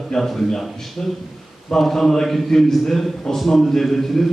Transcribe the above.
yatırım yapmıştır. Balkanlara gittiğimizde Osmanlı Devleti'nin